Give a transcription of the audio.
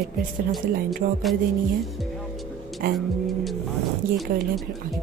पर इस तरह से लाइन ड्रॉ कर देनी है एंड ये कर लें, फिर आगे।